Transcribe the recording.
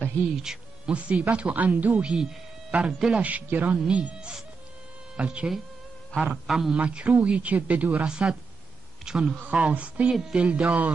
و هیچ مصیبت و اندوهی بر دلش گران نیست، بلکه هر غم و مکروهی که بدو رسد چون خواسته دلدار.